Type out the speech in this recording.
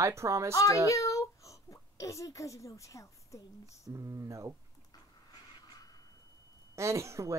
I promised. Are you? Is it because of those health things? No. Anyway.